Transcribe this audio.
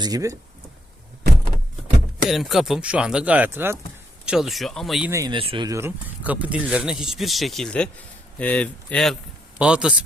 Gibi benim kapım şu anda gayet rahat çalışıyor. Ama yine söylüyorum, kapı dillerine hiçbir şekilde eğer balata.